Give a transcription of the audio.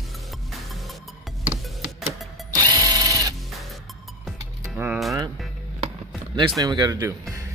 All right. Next thing we got to do.